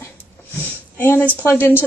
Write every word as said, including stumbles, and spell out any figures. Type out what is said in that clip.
And it's plugged into